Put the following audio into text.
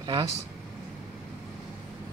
Ass.